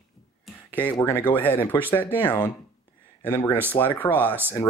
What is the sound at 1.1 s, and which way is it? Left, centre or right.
Speech, left.